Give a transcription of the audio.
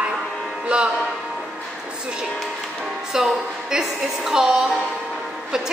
I love sushi. So this is called potato.